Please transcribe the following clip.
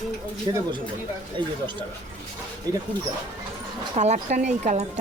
সেটা বসে পড়বে। এই যে 10 টাকা, এটা 20 টাকা। কালারটা নেই, কালারটা।